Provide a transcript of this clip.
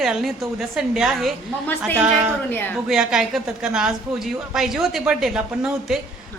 फिरायला नेतो. उद्या संडे आहे. मग मस्त आता enjoy करून या. बघूया काय करतात, कारण आज फौजी पाहिजे होते बर्थडेला पण नव्हते.